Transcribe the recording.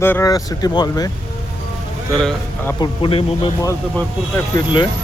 तर city mall में. तर आपण पुणे मुंबई मॉल तर भरपूर काय फिरलोय.